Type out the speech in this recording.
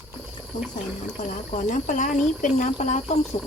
ต้องใส่น้ำปลาร้าก่อนน้ำปลาร้านี้เป็นน้ำปลาร้าต้มสุก